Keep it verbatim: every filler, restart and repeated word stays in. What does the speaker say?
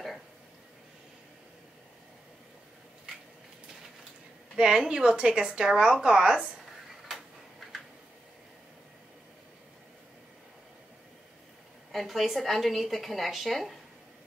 Then you will take a sterile gauze and place it underneath the connection.